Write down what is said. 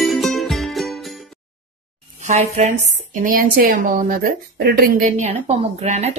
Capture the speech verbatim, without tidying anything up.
Hi friends, ഇന്ന് ഞാൻ ചെയ്യാൻ പോകുന്നത് ഒരു ഡ്രിങ്ക് തന്നെയാണ്, പൊമോഗ്രാനറ്റ്.